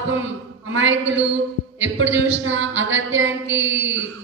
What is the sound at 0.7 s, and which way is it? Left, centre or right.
A woman's voice, right.